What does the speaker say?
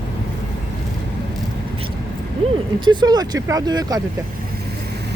Чи солодші, правду ви кажете.